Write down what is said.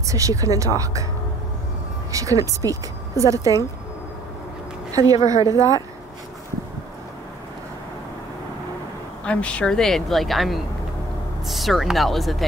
So she couldn't talk. She couldn't speak. Is that a thing? Have you ever heard of that? I'm sure they had, like, I'm certain that was a thing.